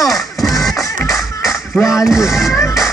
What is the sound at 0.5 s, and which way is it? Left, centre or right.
Music, centre.